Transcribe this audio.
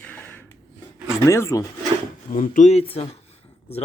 Знизу монтується.